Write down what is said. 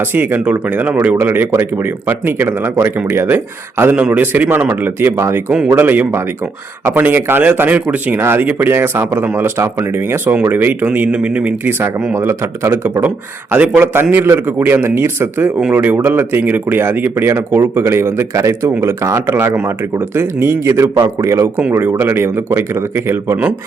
பசியை கண்ட்ரோல் பண்ணி தான் நம்மளுடைய உடல் எடையை குறைக்க முடியும். பட்னி கிடந்தெல்லாம் குறைக்க முடியாது. அது நம்மளுடைய செரிமான மண்டலத்தையே பாதிக்கும், உடலையும் பாதிக்கும். அப்போ நீங்கள் காலையில் தண்ணீர் குடிச்சிங்கன்னா அதிகப்படியாக சாப்பிட்றத முதல்ல ஸ்டாப் பண்ணிடுவீங்க. ஸோ உங்களுடைய வெயிட் வந்து இன்னும் இன்னும் இன்க்ரீஸ் ஆகாமல் முதல்ல தடுக்கப்படும். அதே போல் தண்ணீரில் இருக்கக்கூடிய அந்த நீர் சத்து உங்களுடைய உடலில் தேங்கி இருக்கக்கூடிய அதிகப்படியான கொழுப்புகளை வந்து கரைத்து உங்களுக்கு ஆற்றலாக மாற்றி கொடுத்து நீங்கள் எதிர்பார்க்கக்கூடிய அளவுக்கு உங்களுடைய உடல் எடையை வந்து குறைக்கிறதுக்கு ஹெல்ப் பண்ணும்.